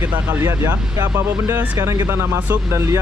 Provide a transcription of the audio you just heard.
Kita akan lihat ya. Apa-apa benda, sekarang kita nak masuk dan lihat.